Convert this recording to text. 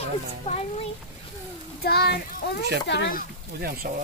It's finally done, almost done.